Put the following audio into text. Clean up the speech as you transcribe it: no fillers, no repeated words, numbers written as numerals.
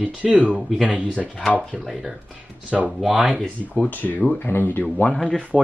Two, we're going to use a calculator. So y is equal to, and then you do 140.